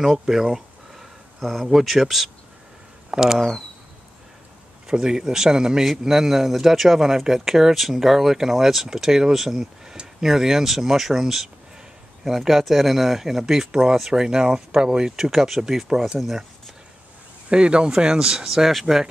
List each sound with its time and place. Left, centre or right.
0.0 s speech: centre
0.5 s speech: centre
3.1 s speech: centre
4.8 s speech: centre
17.5 s speech: right; by 19.0 s centre